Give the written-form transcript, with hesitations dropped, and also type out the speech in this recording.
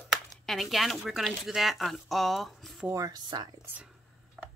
And again, we're going to do that on all four sides.